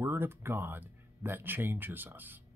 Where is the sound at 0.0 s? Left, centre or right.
Right.